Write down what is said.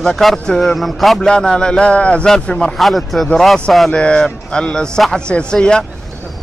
ذكرت من قبل، أنا لا أزال في مرحلة دراسة للساحة السياسية.